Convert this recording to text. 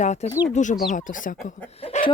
Ну, дуже багато всякого.